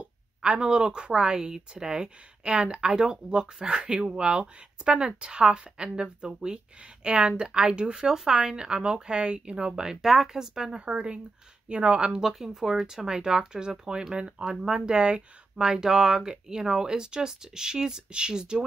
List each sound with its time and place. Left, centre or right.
0.0 s speech: centre
12.3 s speech: centre